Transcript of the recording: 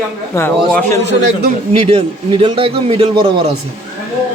হ্যাঁ, ওয়াশের একদম নিডেলটা একদম মিডল বরাবর আছে।